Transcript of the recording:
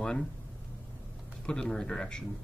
One. Let's put it in the right direction.